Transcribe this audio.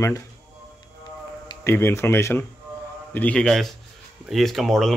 TV information, ये देखिए guys, ये इसका मॉडल।